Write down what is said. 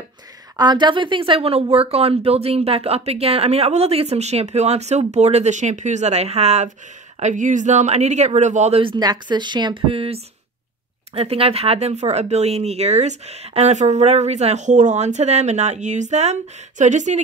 Definitely things I want to work on building back up again. I mean, I would love to get some shampoo. I'm so bored of the shampoos that I have. I've used them. I need to get rid of all those Nexxus shampoos. I think I've had them for a billion years, and for whatever reason, I hold on to them and not use them. So I just need to